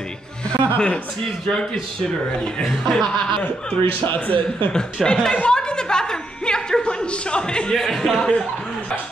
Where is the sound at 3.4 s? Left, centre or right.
Left.